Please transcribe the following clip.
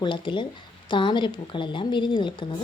കുളത്തിൽ താമരപ്പൂക്കളെല്ലാം വിരിഞ്ഞു നിൽക്കുന്നത്.